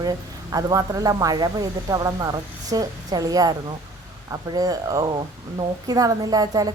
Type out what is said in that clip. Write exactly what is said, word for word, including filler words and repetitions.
അതുമാത്രമല്ല, മഴ പെയ്തിട്ട് അവിടെ നിറച്ച് ചെളിയായിരുന്നു. അപ്പോൾ നോക്കി നടന്നില്ല വെച്ചാൽ.